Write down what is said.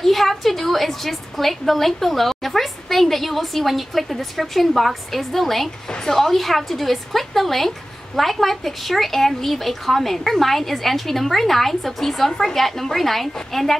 What you have to do is just click the link below. The first thing that you will see when you click the description box is the link. So all you have to do is click the link, like my picture, and leave a comment. Mine is entry number 9, so please don't forget number 9. And that's